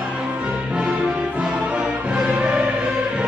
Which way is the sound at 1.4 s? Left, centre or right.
Centre.